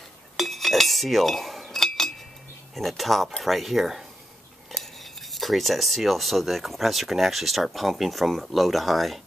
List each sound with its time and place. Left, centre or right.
0.4 s cutlery: centre
2.7 s speech: centre
5.3 s speech: centre